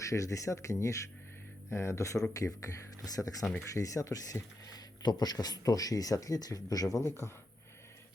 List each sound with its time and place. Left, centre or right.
0.0 s speech: left